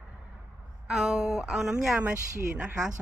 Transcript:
เอาน้ำยามาฉีดนะคะ